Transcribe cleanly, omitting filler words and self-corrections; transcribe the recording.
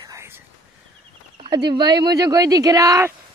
आतिफ भाई मुझे कोई दिख रहा।